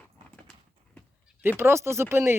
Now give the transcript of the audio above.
Ти просто зупинись.